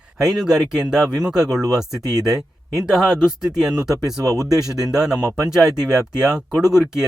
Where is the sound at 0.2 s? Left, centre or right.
Centre.